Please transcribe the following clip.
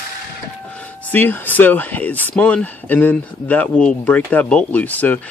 See, so it spun, and then that will break that bolt loose. So